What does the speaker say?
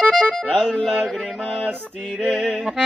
las lágrimas tiré.